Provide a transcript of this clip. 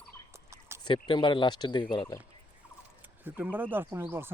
সেপ্টেম্বরের লাস্টের দিকে করা যায়। সেপ্টেম্বরে 10-15%